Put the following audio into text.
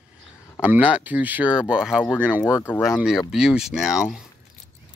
I'm not too sure about how we're going to work around the abuse now.